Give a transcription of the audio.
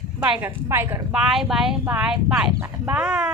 Bye कर, bye कर, bye bye bye bye bye bye.